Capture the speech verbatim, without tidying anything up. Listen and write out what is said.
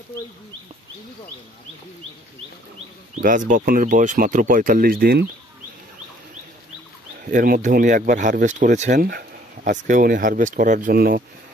গাছ বপনের বয়স মাত্র পঁয়তাল্লিশ দিন। এর মধ্যে উনি একবার হারভেস্ট করেছেন। আজকেও উনি হারভেস্ট করার জন্য।